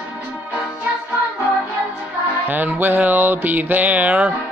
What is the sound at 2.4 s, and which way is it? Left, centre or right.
Music, right.